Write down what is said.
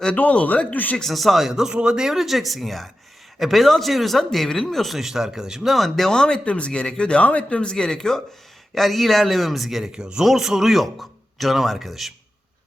Doğal olarak düşeceksin. Sağa ya da sola devrileceksin yani. Pedal çevirirsen devrilmiyorsun işte arkadaşım. Devam etmemiz gerekiyor. Devam etmemiz gerekiyor. Yani ilerlememiz gerekiyor. Zor soru yok canım arkadaşım.